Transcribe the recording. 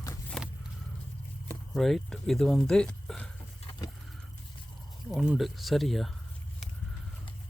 Right, இது வந்து உண்டு, சரியா?